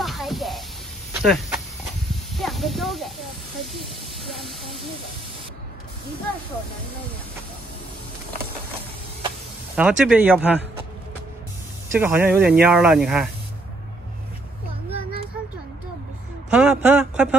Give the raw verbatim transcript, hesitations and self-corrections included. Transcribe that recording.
还给。对。两个都给，和这个两个那个，一个手能弄两个。然后这边也要喷，这个好像有点蔫了，你看。完了，那它整个不是。喷啊喷啊，快喷！